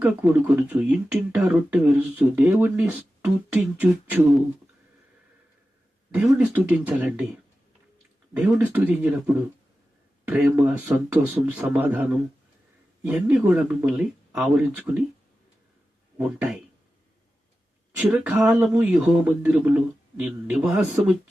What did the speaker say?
కూడుకొనుచు, ఇంటింటా రొట్టె విరుచుచు, దేవుణ్ణి స్తుతించుచు. దేవుణ్ణి స్తుతించాలండి. దేవుణ్ణి స్తుతించినప్పుడు ప్రేమ, సంతోషం, సమాధానం ఇవన్నీ కూడా మిమ్మల్ని ఆవరించుకుని ఉంటాయి. చిరకాలము యెహోవా మందిరములో నేను నివాసము.